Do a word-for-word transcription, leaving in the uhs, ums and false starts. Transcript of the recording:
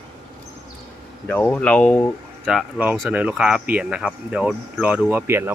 เดี๋ยวเราจะลองเสนอลูกค้าเปลี่ยนนะครับ เดี๋ยวรอดูว่าเปลี่ยนแล้ว